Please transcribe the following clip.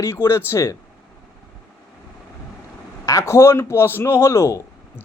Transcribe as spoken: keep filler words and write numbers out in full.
করেছে। এখন প্রশ্ন হলো।